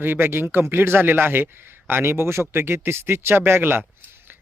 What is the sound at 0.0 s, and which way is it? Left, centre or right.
Speech, right.